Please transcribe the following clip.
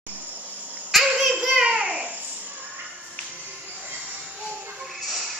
Angry Birds!